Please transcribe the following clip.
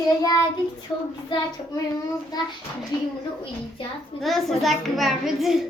Geldik. Çok güzel, çok memnunuz da bir gün burada uyuyacağız. Bana söz hakkı vermedi.